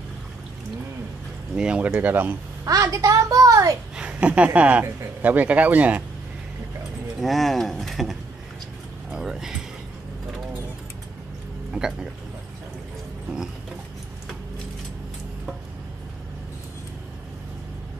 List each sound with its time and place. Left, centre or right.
1.5 s speech: centre
2.6 s a woman's voice: right
3.9 s speech: centre
7.2 s speech: centre
9.1 s a sound: centre
11.7 s speech: centre